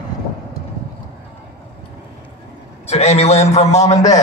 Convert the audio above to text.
To Amy Lynn from Mom and Dad.